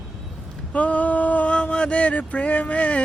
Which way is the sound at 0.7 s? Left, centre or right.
Left.